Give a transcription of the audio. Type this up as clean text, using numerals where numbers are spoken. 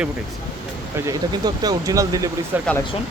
Boutiques, এই যে এটা কিন্তু একটা অরিজিনাল দিল্লি বুটিক্সের কালেকশন।